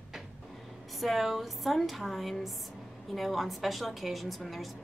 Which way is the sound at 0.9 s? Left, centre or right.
Centre.